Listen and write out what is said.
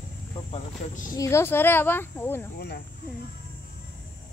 Sopa la chochis. ¿Y dos tareas va? ¿O una? Una. Una.